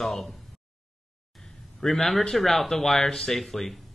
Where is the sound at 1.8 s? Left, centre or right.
Centre.